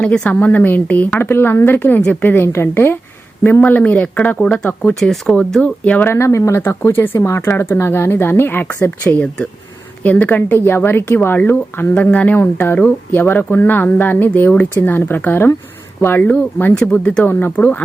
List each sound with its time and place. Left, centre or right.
0.0 s speech: centre
0.3 s speech: left
6.1 s speech: left
9.1 s speech: centre